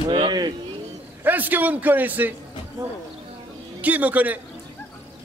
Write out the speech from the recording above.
Oui. Est-ce que vous me connaissez? Qui me connaît?